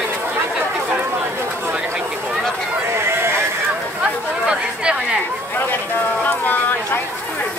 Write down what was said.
切れちゃってくると隣入ってこう。あ、そうだよね。どうも。